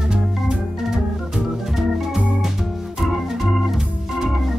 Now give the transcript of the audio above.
(no speech)